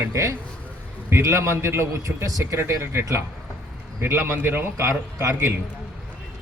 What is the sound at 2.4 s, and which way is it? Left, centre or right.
A man's voice, right.